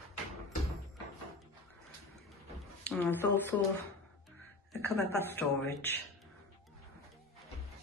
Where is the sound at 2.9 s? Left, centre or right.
Centre.